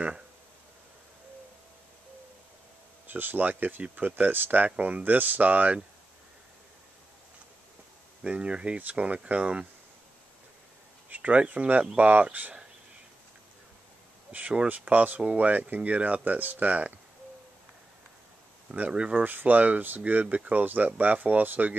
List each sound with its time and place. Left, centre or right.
3.1 s speech: right
8.2 s speech: right
11.1 s speech: right
14.3 s speech: right
18.8 s speech: right
19.2 s speech: right